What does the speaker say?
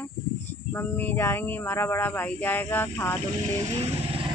Mummy जाएंगी, हमारा बड़ा भाई जाएगा, खाद उन लेगी।